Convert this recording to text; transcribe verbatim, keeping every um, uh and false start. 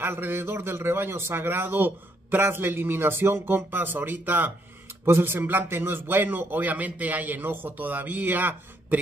Alrededor del rebaño sagrado tras la eliminación, compas. Ahorita, pues el semblante no es bueno, obviamente hay enojo todavía,